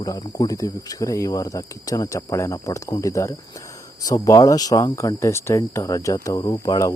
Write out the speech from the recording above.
ಕೂಡ ಅಂದ್ಕೊಂಡಿದ್ದೀವಿ ವೀಕ್ಷಕರೇ. ಈ ವಾರದ ಕಿಚ್ಚನ ಚಪ್ಪಾಳೆಯನ್ನು ಪಡೆದುಕೊಂಡಿದ್ದಾರೆ. ಸೊ ಭಾಳ ಸ್ಟ್ರಾಂಗ್ ಕಂಟೆಸ್ಟೆಂಟ್ ರಜತ್ ಅವರು ಭಾಳ.